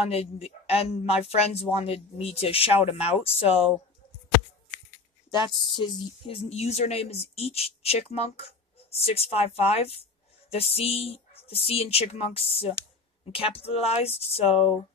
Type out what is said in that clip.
And my friends wanted me to shout him out, so that's his username is each chickmunk 655. The C in Chickmunk's capitalized, so.